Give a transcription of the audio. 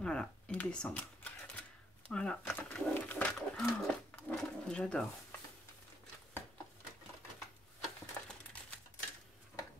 Voilà, et descendre. Voilà. Oh, j'adore.